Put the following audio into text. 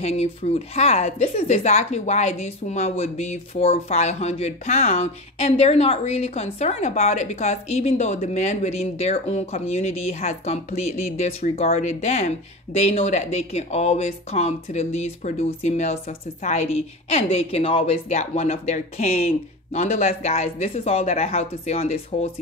Hanging fruit has. This is exactly why these women would be 400 or 500 pounds, and they're not really concerned about it, because even though the men within their own community has completely disregarded them, they know that they can always come to the least producing males of society and they can always get one of their king. Nonetheless, guys, this is all that I have to say on this whole